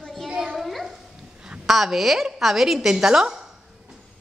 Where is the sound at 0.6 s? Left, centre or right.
Centre.